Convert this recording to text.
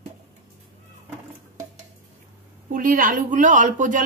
পুলির আলুগুলো অল্প জলে।